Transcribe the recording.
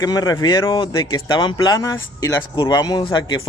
¿Qué me refiero? De que estaban planas y las curvamos a que